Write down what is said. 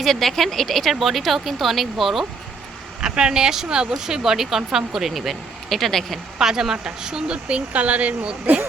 যে দেখেন, এটার বডিটাও কিন্তু অনেক বড়। আপনারা নেওয়ার সময় অবশ্যই বডি কনফার্ম করে নেবেন। এটা দেখেন পাজামাটা সুন্দর পিঙ্ক কালারের মধ্যে।